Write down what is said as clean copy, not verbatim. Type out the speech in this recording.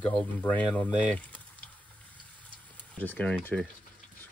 Golden brown on there. Just going to